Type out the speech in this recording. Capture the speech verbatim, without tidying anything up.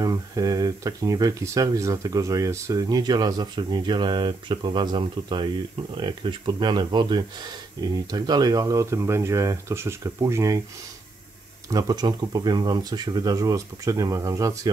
Taki niewielki serwis, dlatego że jest niedziela, zawsze w niedzielę przeprowadzam tutaj no, jakąś podmianę wody i tak dalej, ale o tym będzie troszeczkę później. Na początku powiem Wam, co się wydarzyło z poprzednią aranżacją.